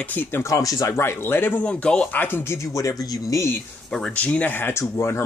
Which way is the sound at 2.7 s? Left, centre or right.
Left.